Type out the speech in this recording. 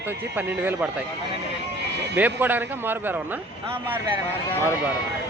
వచ్చి 12,000 పడతాయి. మేపుకోవడానికి మారు బేరం అన్నా? మారు బేరం.